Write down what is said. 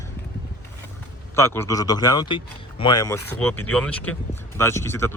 Також дуже доглянутий. Маємо стеклопідйомнички, датчики світла.